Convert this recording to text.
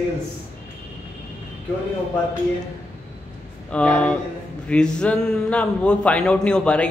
Sales क्यों नहीं हो पाती है? रीज़न ना वो फाइंड आउट नहीं हो पा रहा।